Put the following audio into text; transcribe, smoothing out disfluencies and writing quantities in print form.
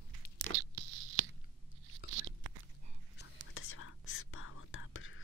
私はスーパーウォーターブルー。